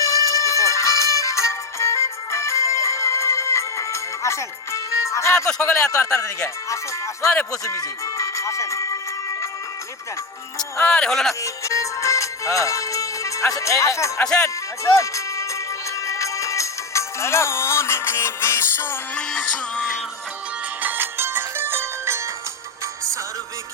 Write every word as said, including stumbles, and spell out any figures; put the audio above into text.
আসেন। এত সকালে এত আর তাড়াতাড়ি কে? আসেন, আসেন। আরে প্রচুর বিজি। আসেন, লিফট দেন। আরে হলো না। হ্যাঁ, আসেন, এ- এ- আসেন। মনে ভীষণ।